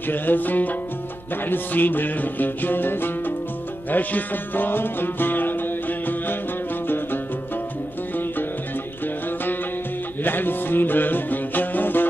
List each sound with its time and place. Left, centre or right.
0.1 s music: left
9.0 s music: left